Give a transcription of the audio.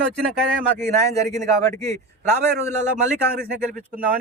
వచ్చినాకనే మాకు ఈ న్యాయం జరిగింది కాబట్టి రాబోయే రోజులలో మళ్ళీ కాంగ్రెస్ని గెలిపించుకుందామని.